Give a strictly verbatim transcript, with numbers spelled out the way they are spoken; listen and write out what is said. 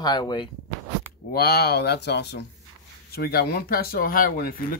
Highway. Wow, that's awesome. So we got one past the Ohio, and if you look